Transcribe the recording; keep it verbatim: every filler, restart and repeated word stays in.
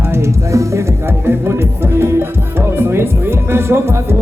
ใจที่ไม่ไกลได้พูดได้คุยว่าสวยสวยแม่ชมพา